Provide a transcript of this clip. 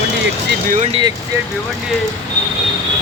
Bhiwandi XC, Bhiwandi XC, Bhiwandi.